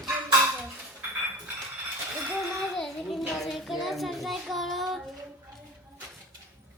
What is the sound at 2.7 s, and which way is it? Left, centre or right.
Child singing, centre.